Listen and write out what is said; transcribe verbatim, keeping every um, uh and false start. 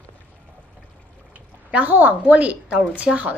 然后往锅里倒入切好的。